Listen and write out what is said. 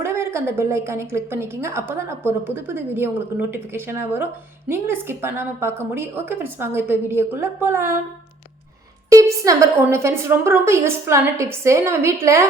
கூடவே இருக்க அந்த பெல் ஐக்கானே கிளிக் பண்ணிக்கிங்க. அப்போ தான் நான் போகிற புது புது வீடியோ உங்களுக்கு நோட்டிஃபிகேஷனாக வரும். நீங்களும் ஸ்கிப் பண்ணாமல் பார்க்க முடியும். ஓகே ஃப்ரெண்ட்ஸ், வாங்க இப்போ வீடியோக்குள்ளே போகலாம். Tips number 1 friends, ரொம்ப ரொம்ப யூஸ்ஃபுல்லான டிப்ஸு. நம்ம வீட்டில்